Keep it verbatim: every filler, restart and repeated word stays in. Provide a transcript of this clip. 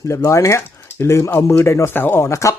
เรียบร้อยนะฮะอย่าลืมเอามือไดโนเสาร์ออกนะครับ